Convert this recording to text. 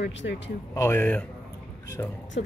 There too. Oh yeah. So.